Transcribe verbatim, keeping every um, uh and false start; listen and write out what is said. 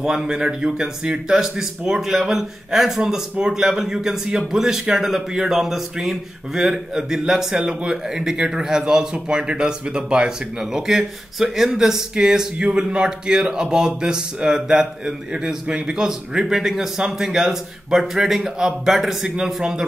One minute, you can see it touch the support level, and from the support level you can see a bullish candle appeared on the screen where the LuxAlgo indicator has also pointed us with a buy signal. Okay, so in this case you will not care about this uh, that it is going, because repainting is something else, but trading a better signal from the